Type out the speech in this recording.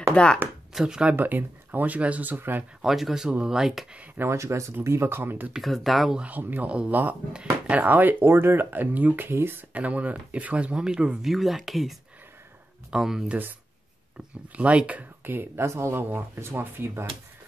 That subscribe button. I want you guys to subscribe. I want you guys to like, and I want you guys to leave a comment because that will help me out a lot. And I ordered a new case, and I wanna, if you guys want me to review that case, just like, okay, that's all I want. I just want feedback.